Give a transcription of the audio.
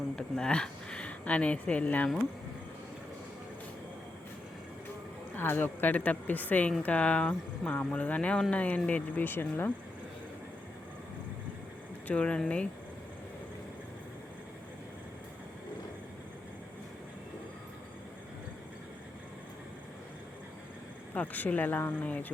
ఉంటుందా అనేసి వెళ్ళాము. అదొక్కటి తప్పిస్తే ఇంకా మామూలుగానే ఉన్నాయండి ఎగ్జిబిషన్లో. చూడండి. పక్షులు ఎలా ఉన్నాయో.